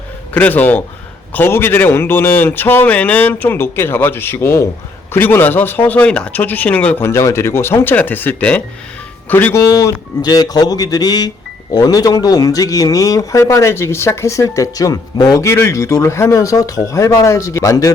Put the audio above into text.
그래서 거북이들의 온도는 처음에는 좀 높게 잡아주시고, 그리고 나서 서서히 낮춰주시는 걸 권장을 드리고, 성체가 됐을 때, 그리고 이제 거북이들이 어느 정도 움직임이 활발해지기 시작했을 때쯤 먹이를 유도를 하면서 더 활발해지게 만들어.